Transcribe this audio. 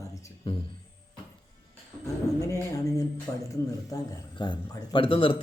സാധിച്ചു. അങ്ങനെയാണ് ഞാൻ പഠിത്തം നിർത്താൻ കാരണം. പഠിത്തം നിർത്തി.